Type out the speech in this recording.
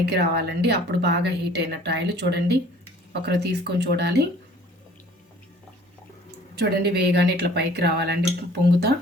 పైకి రావాలండి. అప్పుడు బాగా హీట్ అయినట్టు ఆయిల్. చూడండి, ఒకరు తీసుకొని చూడాలి. చూడండి, వేయగానే ఇట్లా పైకి రావాలండి పొంగుతా.